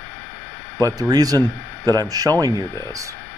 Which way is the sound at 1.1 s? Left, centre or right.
Right.